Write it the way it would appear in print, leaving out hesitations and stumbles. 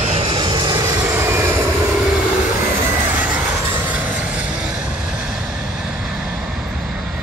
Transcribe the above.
(no speech)